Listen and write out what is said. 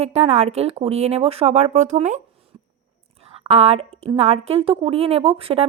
একটা নারকেল কুড়িয়ে নেব সবার প্রথমে। আর নারকেল তো কুড়িয়ে নেব, সেটা।